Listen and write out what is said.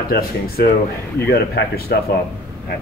Desking, so you got to pack your stuff up at